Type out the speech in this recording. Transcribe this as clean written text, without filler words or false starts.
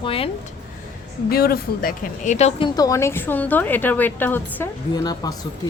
Point. Beautiful দেখেন, এটাও কিন্তু অনেক সুন্দর। এটার ওয়েটটা হচ্ছে 2 আনা 5 রত্তি।